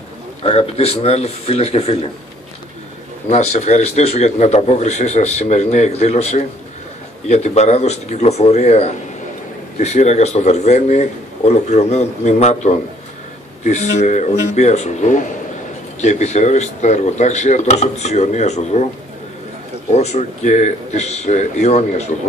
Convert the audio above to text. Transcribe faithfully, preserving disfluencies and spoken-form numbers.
Αγαπητοί συνάδελφοι, φίλες και φίλοι, να σας ευχαριστήσω για την ανταπόκρισή σας στη σημερινή εκδήλωση, για την παράδοση στην κυκλοφορία της σύραγγας στο Δερβένι, ολοκληρωμένων τμήματων της Ολυμπίας Οδού και επιθεώρηση στα εργοτάξια τόσο της Ιωνίας Οδού όσο και της Ιόνιας Οδού.